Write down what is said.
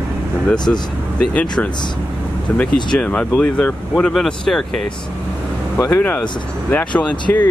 And this is the entrance to Mickey's Gym. I believe there would have been a staircase, but who knows? The actual interior.